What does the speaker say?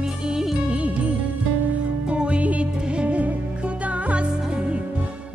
に置いてください。